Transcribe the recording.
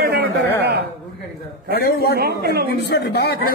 Inspector బాగా.